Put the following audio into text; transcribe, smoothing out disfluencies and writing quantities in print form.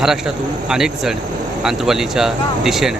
महाराष्ट्रातून अनेक जण आंतरवालीच्या दिशेने.